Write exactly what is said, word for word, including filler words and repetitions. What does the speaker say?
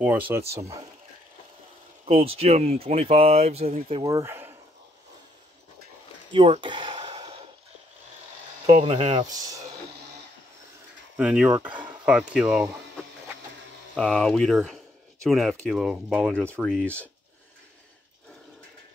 Four, so that's some Gold's Gym twenty-fives, I think they were. York twelve and a halves, and then York five kilo uh, Weider, two and a half kilo Bollinger threes.